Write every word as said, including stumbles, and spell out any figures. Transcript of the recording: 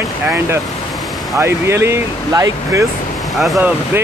And I really like Chris as a great.